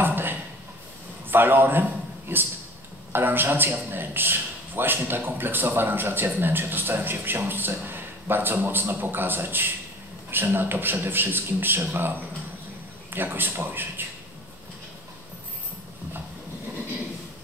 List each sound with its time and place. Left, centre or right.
0.0 s a sound: right
1.3 s a man's voice: right
13.1 s a man's voice: right